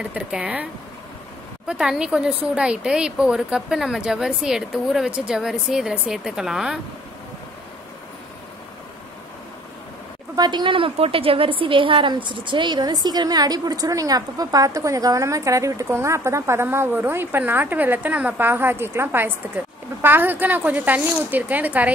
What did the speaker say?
எடுத்திருக்கேன். இப்போ தண்ணி கொஞ்சம் சூடாயிட்டு இப்போ ஒரு கப்பு நம்ம ஜவ்வரிசி எடுத்து ஊற வச்ச ஜவ்வரிசி இதில் சேர்த்துக்கலாம். இப்போ பார்த்தீங்கன்னா நம்ம போட்ட ஜவ்வரிசி வேக ஆரம்பிச்சிருச்சு. இது வந்து சீக்கிரமே அடி பிடிச்சிரும். நீங்கள் அப்பப்போ பார்த்து கொஞ்சம் கவனமாக கிளறி விட்டுக்கோங்க, அப்போ தான் பதமாக வரும். இப்போ நாட்டு வெல்லத்தை நம்ம பாகாக்கிக்கலாம் பாயசத்துக்கு. இப்போ பாகுக்கு நான் கொஞ்சம் தண்ணி ஊற்றிருக்கேன். இது கரை.